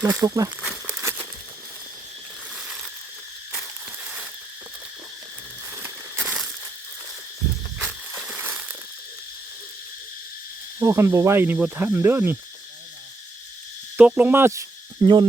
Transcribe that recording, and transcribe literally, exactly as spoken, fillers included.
แล้วตกแล้ว โอ้คันบ่ไหวนี่บ่ทันเด้อนี่ ตกลงมา ยน.